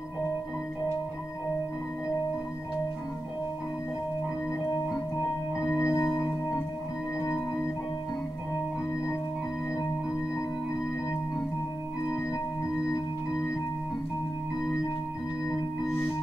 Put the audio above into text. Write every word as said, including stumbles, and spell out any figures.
(no speech)